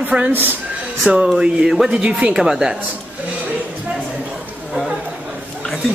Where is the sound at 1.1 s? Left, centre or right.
Centre.